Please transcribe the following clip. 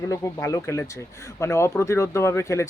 খুব ভালো খেলেছে, মানে অপ্রতিরোধ্যভাবে খেলেছে।